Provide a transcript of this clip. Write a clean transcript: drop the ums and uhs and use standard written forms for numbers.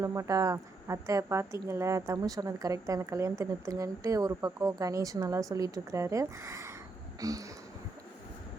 மாட்டா. அத்தை பார்த்தீங்கல்ல, தமிழ் சொன்னது கரெக்டாக, இந்த கல்யாணத்தை நிறுத்துங்கன்ட்டு ஒரு பக்கம் கணேஷ் நல்லா சொல்லிகிட்ருக்கிறாரு.